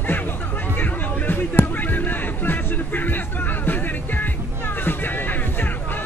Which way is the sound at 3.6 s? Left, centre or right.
Left.